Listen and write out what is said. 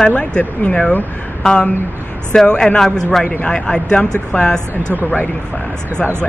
I liked it, you know. And I was writing. I dumped a class and took a writing class because I was like,